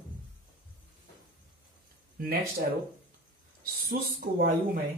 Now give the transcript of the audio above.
Next arrow, शुष्क वायु में।